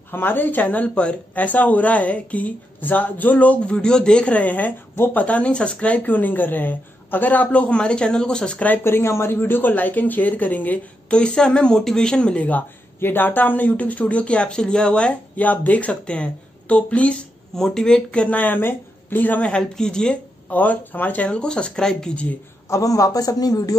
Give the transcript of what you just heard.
हमारे चैनल पर ऐसा हो रहा है कि जो लोग वीडियो देख रहे हैं वो पता नहीं सब्सक्राइब क्यों नहीं कर रहे हैं। अगर आप लोग हमारे चैनल को सब्सक्राइब करेंगे, हमारी वीडियो को like and share करेंगे तो इससे हमें मोटिवेशन मिलेगा। ये डाटा हमने यूट्यूब स्टूडियो की ऐप से लिया हुआ है, ये आप देख सकते हैं। तो प्लीज़ मोटिवेट करना है हमें, प्लीज़ हमें हेल्प कीजिए और हमारे चैनल को सब्सक्राइब कीजिए। अब हम वापस अपनी वीडियो।